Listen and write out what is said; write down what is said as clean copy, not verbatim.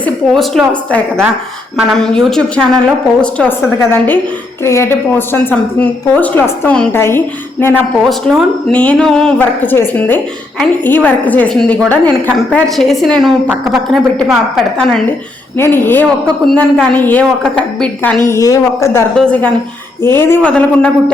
పోస్ట్లో వస్తాయి కదా, మనం యూట్యూబ్ ఛానల్లో పోస్ట్ వస్తుంది కదండి, creative post and something పోస్టులు వస్తూ ఉంటాయి. నేను ఆ పోస్ట్లో నేను వర్క్ చేసింది అండ్ ఈ వర్క్ చేసింది కూడా నేను కంపేర్ చేసి నేను పక్క పక్కనే పెట్టి పెడతానండి. నేను ఏ ఒక్క కుందన్ కానీ, ఏ ఒక్క కట్ బీడ్ కానీ, ఏ ఒక్క దర్దోజి కానీ ఏది వదలకుండా.